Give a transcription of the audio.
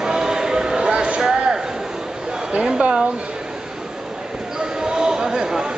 Pressure. Stay in bounds.